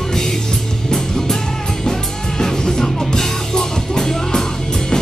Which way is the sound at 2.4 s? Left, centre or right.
Centre.